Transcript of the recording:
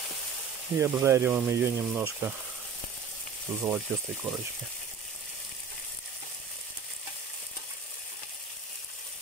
И обжариваем ее немножко в золотистой корочке.